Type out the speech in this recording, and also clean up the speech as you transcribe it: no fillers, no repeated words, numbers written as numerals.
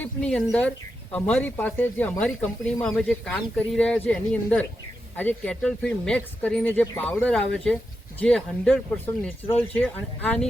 ની અંદર અમારી પાસે જે અમારી કંપનીમાં અમે જે કામ કરી રહ્યા છે, એની અંદર આજે cattle feed max કરીને જે પાવડર આવે છે, જે 100% નેચરલ છે અને આની